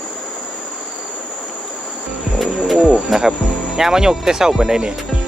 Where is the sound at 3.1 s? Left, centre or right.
Centre.